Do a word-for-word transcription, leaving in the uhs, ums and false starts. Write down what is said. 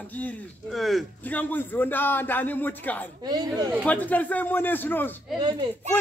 Ndiri ndikangonziwo ndane motikari, but tarisai muone zvinozvi.